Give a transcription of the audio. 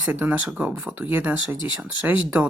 Do naszego obwodu 1,66.